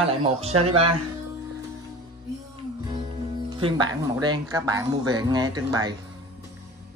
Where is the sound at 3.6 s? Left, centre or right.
Centre.